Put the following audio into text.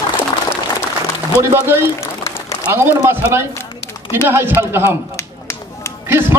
Boni bagwi ang omono ma sanai, tini hai sal kaham. Christmas.